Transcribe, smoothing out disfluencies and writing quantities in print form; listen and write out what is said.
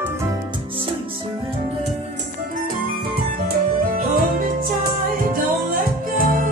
Sweet surrender. Hold it tight, don't let go.